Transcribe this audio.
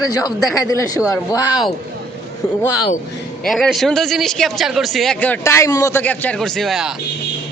Job দেখাই দিল শুয়ার। Wow wow, একেবারে সুন্দর জিনিস ক্যাপচার করছি, একেবারে টাইম মতো ক্যাপচার করছি ভাইয়া।